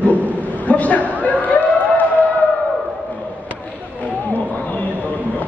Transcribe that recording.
갑시다! 많이 떨었네요.